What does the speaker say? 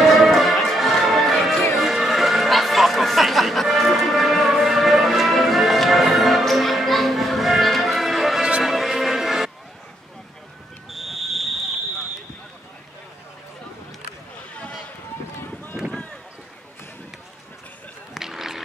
Fuck off, Daisy.